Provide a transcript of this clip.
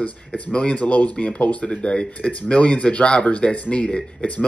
It's millions of loads being posted a day. It's millions of drivers that's needed. It's